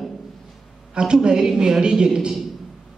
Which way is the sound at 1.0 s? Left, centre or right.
Centre.